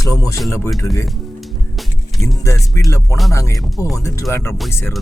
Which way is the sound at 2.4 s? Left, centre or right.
Centre.